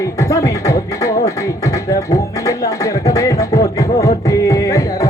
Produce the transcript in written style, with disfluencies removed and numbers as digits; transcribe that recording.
சாமி போற்றி போற்றி, இந்த பூமி எல்லாம் சிறக்க வேணும் போற்றி போற்றி.